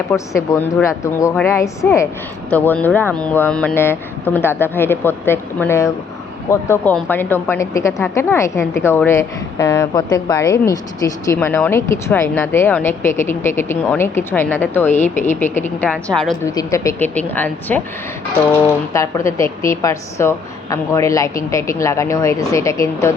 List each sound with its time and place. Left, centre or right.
0.1 s a woman's voice: centre
14.9 s a woman's voice: left
15.5 s a woman's voice: centre
16.5 s a woman's voice: centre
18.9 s a woman's voice: centre